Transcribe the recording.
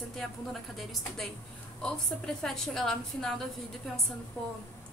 Sentei a bunda na cadeira e estudei. Ou você prefere chegar lá no final da vida pensando, pô,